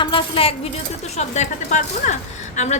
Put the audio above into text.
আমরা আসলে এক ভিডিওতে তো সব দেখাতে পারবো না, আমরা।